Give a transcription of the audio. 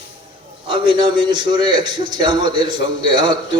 আমিন আমিন সুরে একসাথে আমাদের সঙ্গে হাত।